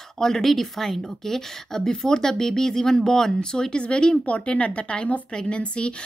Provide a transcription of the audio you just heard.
already defined, okay, before the baby is even born. So it is very important at the time of pregnancy.